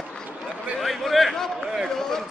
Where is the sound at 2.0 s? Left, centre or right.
Centre.